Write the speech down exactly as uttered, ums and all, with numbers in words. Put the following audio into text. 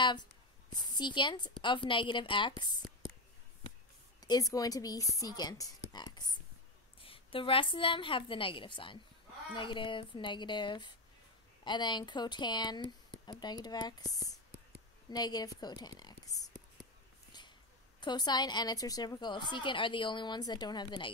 Have secant of negative x is going to be secant x. The rest of them have the negative sign. Negative, negative, and then cotan of negative x, negative cotan x. Cosine and its reciprocal of secant are the only ones that don't have the negative.